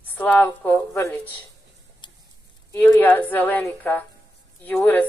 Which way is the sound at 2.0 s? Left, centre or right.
Centre.